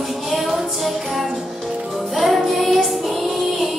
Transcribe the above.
Już nie uciekam, bo we mnie jest miłość.